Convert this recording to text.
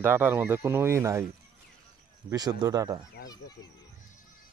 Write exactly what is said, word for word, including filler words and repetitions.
ডাটার মধ্যে কোনো ই নাই, বিশুদ্ধ ডাটা।